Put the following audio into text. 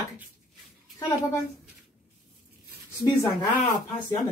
Hlala pha phantsi. Sibiza ngapha sihamba.